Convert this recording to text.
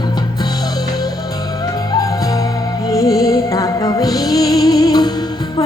คีตกวี